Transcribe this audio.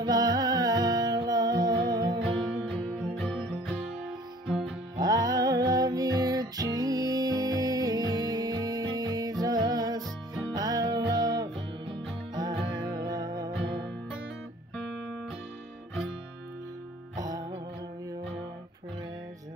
I love. I love you, Jesus. I love you. I love all your presence.